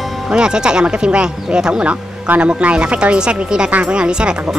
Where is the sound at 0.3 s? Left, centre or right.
Centre.